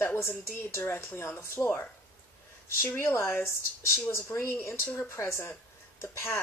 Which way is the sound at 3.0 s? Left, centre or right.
Left.